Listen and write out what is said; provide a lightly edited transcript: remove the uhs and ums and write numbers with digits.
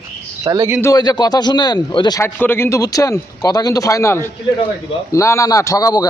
তাহলে কিন্তু ওই যে কথা শুনেন, ওই যে 60 করে কিন্তু, বুঝছেন, কথা কিন্তু ফাইনাল। না না না, ঠকাবো।